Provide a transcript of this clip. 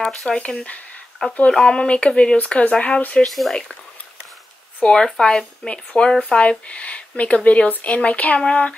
App so I can upload all my makeup videos, because I have seriously like four or five makeup videos in my camera.